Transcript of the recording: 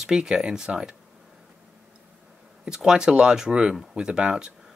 Speaker inside. It's quite a large room with about